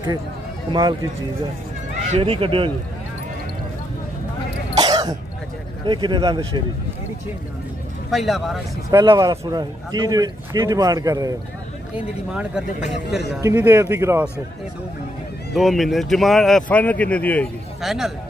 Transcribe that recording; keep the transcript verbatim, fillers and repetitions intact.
कमाल की चीज़ है। शेरी कड्डियो जी। ये किन्ने दंद शेरी? पहला वारा इसी। पहला वारा सुना। की की डिमांड कर रहे हो? इनकी डिमांड करते पचहत्तर हज़ार। कितनी देर की क्रॉस है? दो महीने। दो महीने। डिमांड फाइनल कितने की होएगी? फाइनल।